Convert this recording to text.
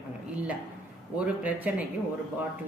இல்லை, ஒரு பிரச்சனைக்கு ஒரு பாட்டில்.